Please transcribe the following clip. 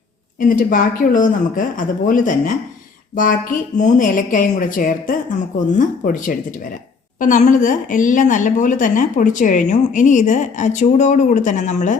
എന്നിട്ട് ബാക്കിയുള്ളത് നമുക്ക് അതുപോലെ തന്നെ ബാക്കി 3 ഏലക്കായും കൂടെ ചേർത്ത് നമുക്കൊന്ന് പൊടിച്ചെടുത്തിട്ട് വരാം. അപ്പം നമ്മളിത് എല്ലാം നല്ലപോലെ തന്നെ പൊടിച്ചു കഴിഞ്ഞു. ഇനി ഇത് ചൂടോടുകൂടി തന്നെ നമ്മൾ